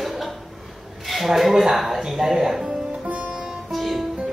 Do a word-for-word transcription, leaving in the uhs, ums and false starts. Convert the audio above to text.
ทำไมพูดภาษาจีนได้ด้วยอ่ะ จีน。